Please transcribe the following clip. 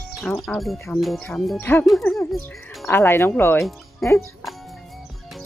เอาดูทำดูทำดูทำ อะไรน้องพลอยฮะ